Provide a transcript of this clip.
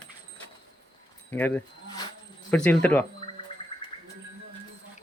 இங்கே பிடிச்சி இழுத்துட்டு வா.